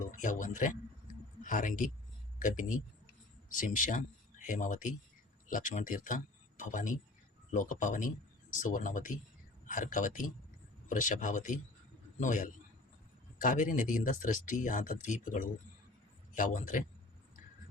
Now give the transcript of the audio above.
ಯಾವುವು ಅಂದರೆ ಹಾರಂಗಿ, ಕಬಿನಿ, ಶಿಂಷಾ, ಹೇಮಾವತಿ, ಲಕ್ಷ್ಮಣ ತೀರ್ಥ, ಭವಾನಿ, ಲೋಕಪಾವನಿ, ಸುವರ್ಣವತಿ, ಅರ್ಕಾವತಿ, ವೃಷಭಾವತಿ, ನೋಯಲ್. ಕಾವೇರಿ ನದಿಯಿಂದ ಸೃಷ್ಟಿಯಾದ ದ್ವೀಪಗಳು ಯಾವುವು ಅಂದರೆ?